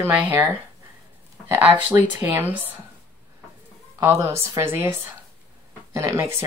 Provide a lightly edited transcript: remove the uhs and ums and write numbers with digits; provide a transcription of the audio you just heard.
My hair, it actually tames all those frizzies and it makes your